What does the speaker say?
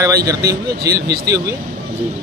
कार्रवाई करते हुए जेल भेजते हुए।